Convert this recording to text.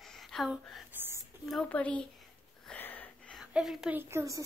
How everybody goes to